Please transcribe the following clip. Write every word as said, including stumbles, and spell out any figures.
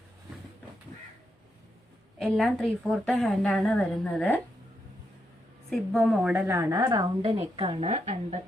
എല്ലാം three fourth ഹാൻഡാണ് വരുന്നത്. Zip മോഡലാണ്, റൗണ്ട് നെക്കാണ്. അൻപത്തി.